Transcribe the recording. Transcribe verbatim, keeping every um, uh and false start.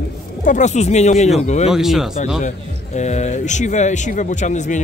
Po prostu zmienią, zmienią gołębnik, No, jeszcze raz, no. Także e, siwe, siwe bociany zmienią.